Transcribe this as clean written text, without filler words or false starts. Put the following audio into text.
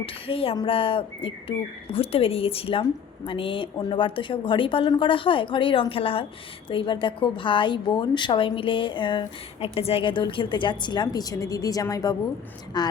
উঠেই আমরা একটু ঘুরতে বেরিয়ে গেছিলাম। মানে অন্যবার তো সব ঘরেই পালন করা হয়, ঘরেই রং খেলা হয়। তো এইবার দেখো ভাই বোন সবাই মিলে একটা জায়গায় দোল খেলতে যাচ্ছিলাম, পিছনে দিদি জামাইবাবু আর।